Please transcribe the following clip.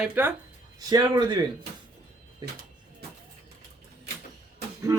লাইভটা শেয়ার করে দিবেন।